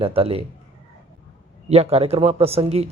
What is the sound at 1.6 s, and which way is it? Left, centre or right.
Speech, right.